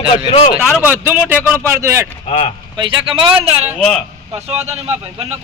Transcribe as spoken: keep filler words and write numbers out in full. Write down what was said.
કચરો. તારું બધું હું ઠેકાણું પાડ દઉં હેઠ. હા. પૈસા કમાવા ને તારે. ઉવ્વ. કશો વાંધો નહીં, મારા ભાઈબંધને.